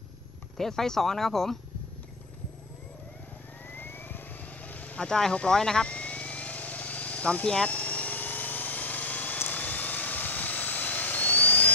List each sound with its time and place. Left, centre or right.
0.6 s speech: centre
3.7 s vehicle: left
4.6 s vehicle: left
5.0 s speech: centre
5.9 s vehicle: left
7.4 s speech: left
7.7 s vehicle: left